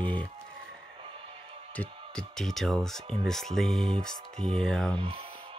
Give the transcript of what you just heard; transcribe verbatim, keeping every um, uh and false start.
The, the details in the sleeves, the um,